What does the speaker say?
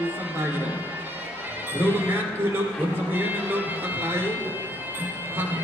សំដៃគ្រូបង្ហាត់គឺលោកហ៊ុនសំភានិងលោកអក្លៃ។